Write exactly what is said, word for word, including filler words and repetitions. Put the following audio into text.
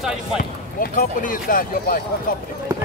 What company is that, your bike? What company?